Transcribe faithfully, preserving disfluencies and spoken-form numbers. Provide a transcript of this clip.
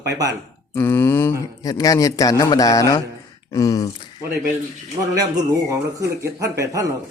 ไปบ้าน อืมเฮ็ดงานเฮ็ดการธรรมดาเนาะอืม ว่าได้ไปนอนโรงแรมหรูๆของเราคือละเจ็ดพันแปดพันหรอก